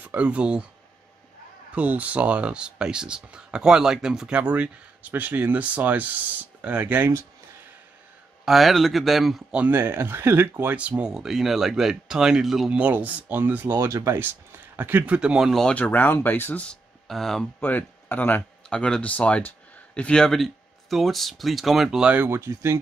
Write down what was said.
Oval pill size bases. I quite like them for cavalry, especially in this size games. I had a look at them on there and they look quite small. You know, like they're tiny little models on this larger base. I could put them on larger round bases, but I don't know. I got to decide. If you have any thoughts, please comment below what you think.